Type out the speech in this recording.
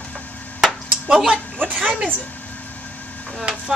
Well, what time is it?